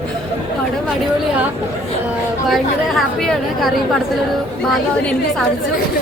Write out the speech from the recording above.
പടം അടിപൊളിയാ. ഭയങ്കര ഹാപ്പിയാണ്, കാരണം ഈ പടത്തിലൊരു ഭാഗമാവാൻ എനിക്ക് സാധിച്ചു.